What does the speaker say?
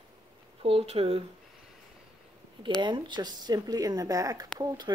Pull through. Again, just simply in the back, pull through.